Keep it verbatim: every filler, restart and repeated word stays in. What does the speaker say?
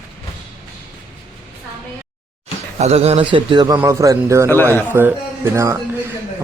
അതൊക്കെ അങ്ങനെ സെറ്റ് ചെയ്തപ്പോൾ നമ്മളെ ഫ്രണ്ട്, അവന്റെ വൈഫ്, പിന്നെ.